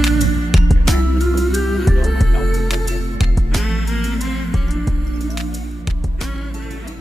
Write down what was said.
Các bạn tiếp tục tương đối thành công.